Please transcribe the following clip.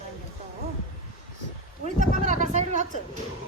ಉಳಿತಪ್ಪ ಅಂದ್ರೆ ಆ ಕಡೆ ಸೈಡ್ ಹಚ್ಚು.